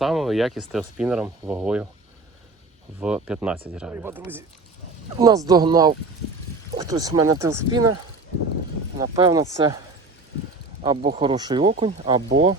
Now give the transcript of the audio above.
Само, як і з тейлспінером вагою в 15 грамів. Риба, друзі, нас догнав хтось в мене тейлспінер. Напевно, це або хороший окунь, або